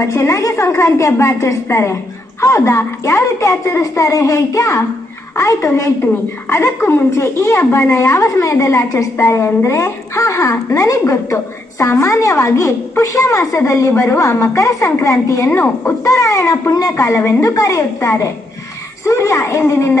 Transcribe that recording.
ಚೆನ್ನಾಗಿ ಸಂಕ್ರಾಂತಿ ಹಬ್ಬ ಆಚರಿಸ್ತಾರೆ. ಹೌದಾ? ಯಾವ ರೀತಿ ಆಚರಿಸ್ತಾರೆ ಹೇಳ್ತ್ಯಾ? ಆಯ್ತು, ಹೇಳ್ತೀನಿ. ಅದಕ್ಕೂ ಮುಂಚೆ ಈ ಹಬ್ಬನ ಯಾವ ಸಮಯದಲ್ಲಿ ಆಚರಿಸ್ತಾರೆ ಅಂದ್ರೆ, ಹಾ, ನನಗ್ ಗೊತ್ತು. ಸಾಮಾನ್ಯವಾಗಿ ಪುಷ್ಯ ಮಾಸದಲ್ಲಿ ಬರುವ ಮಕರ ಸಂಕ್ರಾಂತಿಯನ್ನು ಉತ್ತರಾಯಣ ಪುಣ್ಯಕಾಲವೆಂದು ಕರೆಯುತ್ತಾರೆ. ಸೂರ್ಯ ಎಂದಿನಿಂದ